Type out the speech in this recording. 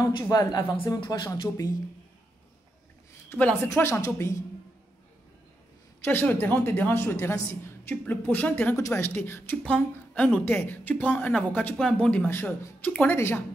Tu vas avancer même 3 chantiers au pays. Tu vas lancer 3 chantiers au pays. Tu achètes le terrain, on te dérange sur le terrain-ci. Le prochain terrain que tu vas acheter, tu prends un notaire, tu prends un avocat, tu prends un bon démarcheur. Tu connais déjà.